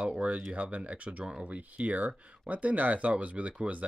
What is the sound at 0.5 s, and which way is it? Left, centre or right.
Speech, right.